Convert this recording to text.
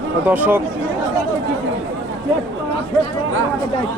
দর্শক।